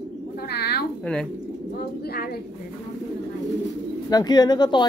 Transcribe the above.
Con nào? Đây này. Không, cái ai đây? Đằng kia nó có to.